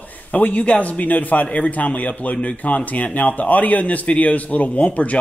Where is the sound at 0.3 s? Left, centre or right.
Left.